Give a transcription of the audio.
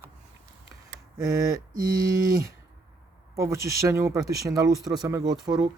I po wyczyszczeniu praktycznie na lustro samego otworu.